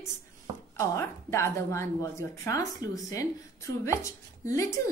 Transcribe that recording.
Or the other one was your translucent, through which little